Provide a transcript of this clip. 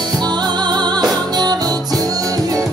I'll never do you.